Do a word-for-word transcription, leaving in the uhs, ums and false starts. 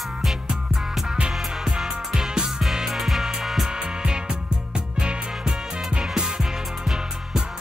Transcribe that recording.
(no speech)